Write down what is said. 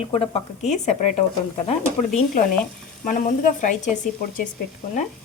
కూడా పక్కకి సెపరేట్ అవుతుంది కదా. ఇప్పుడు దీంట్లోనే మనం ముందుగా ఫ్రై చేసి పొడి చేసి పెట్టుకున్న